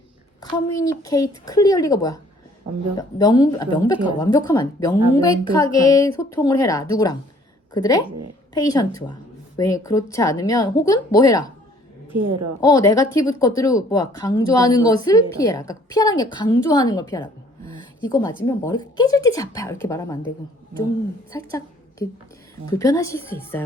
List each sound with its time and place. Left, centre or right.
1.0 s speech: centre
12.2 s a woman's voice: right
12.6 s speech: centre
21.3 s a woman's voice: centre